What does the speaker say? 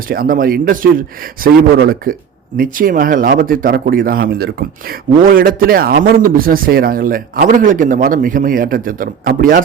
அந்த மாதிரி இண்டஸ்ட்ரி செய்பவர்களுக்கு நிச்சயமாக லாபத்தை தரக்கூடியதாக அமைந்திருக்கும். ஓர் இடத்திலே அமர்ந்து பிஸ்னஸ் செய்கிறாங்கல்ல, அவர்களுக்கு இந்த மாதம் மிக மிக ஏற்றத்தை தரும். அப்படி யார்?